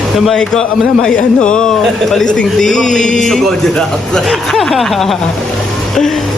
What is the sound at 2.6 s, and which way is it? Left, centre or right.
Speech, centre.